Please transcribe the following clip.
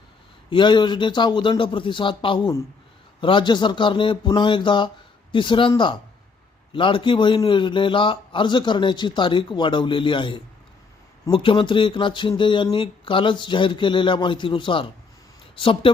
या योजनेचा उदंड प्रतिसाद पाहून राज्य सरकारने पुन्हा एकदा तिसऱ्यांदा लाडकी बहीण योजनेला अर्ज करण्याची तारीख वाढवलेली आहे. मुख्यमंत्री एकनाथ शिंदे यांनी कालच जाहीर केलेल्या माहितीनुसार सप्टेंबर.